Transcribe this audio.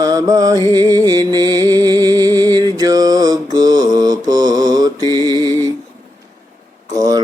বাহিনীর যোগ্য পতি।